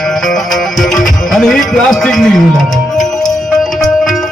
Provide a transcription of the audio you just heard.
અને એ પ્લાસ્ટિકની લાગે.